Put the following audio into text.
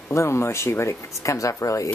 A little mushy, but it comes off really